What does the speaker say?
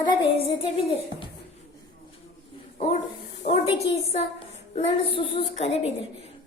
Benzetebilir. Oradaki insanları susuz kalabilir.